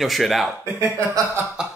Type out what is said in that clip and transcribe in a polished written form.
Your shit out.